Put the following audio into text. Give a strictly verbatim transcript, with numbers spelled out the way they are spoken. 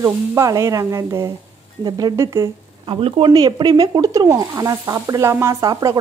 ரொம்ப அலையிறாங்க இந்த இந்த ப்ரெட்டுக்கு. அவளுக்கு ஒன்று எப்படியுமே கொடுத்துருவோம். ஆனால் சாப்பிடலாமா சாப்பிடக்கூடாது.